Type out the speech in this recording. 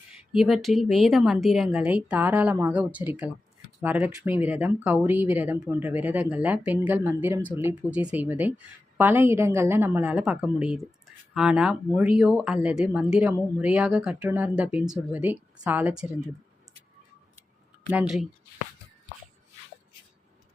இவற்றில் வேத மந்திரங்களை தாராளமாக உச்சரிக்கலாம். வரலட்சுமி விரதம், கௌரி விரதம் போன்ற விரதங்களில் பெண்கள் மந்திரம் சொல்லி பூஜை செய்வதை பல இடங்களில் நம்மளால் பார்க்க முடியுது. ஆனால் மொழியோ அல்லது மந்திரமோ முறையாக கற்றுணர்ந்த பின் சொல்வதே சாலச் சிறந்தது. நன்றி.